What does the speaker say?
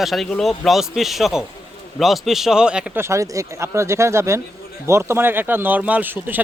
শাড়িগুলো blouse piece সহ এক একটা শাড়ি আপনারা যেখানে যাবেন বর্তমানে একটা নর্মাল সুতি শাড়ি।